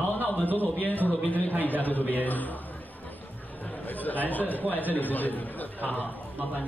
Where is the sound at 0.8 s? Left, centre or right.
Left.